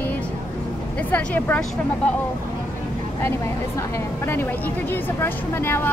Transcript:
This is actually a brush from a bottle. Anyway, it's not here. But anyway, you could use a brush from a nail.